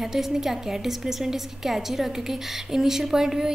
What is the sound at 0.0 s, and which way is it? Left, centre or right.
A woman's voice, centre.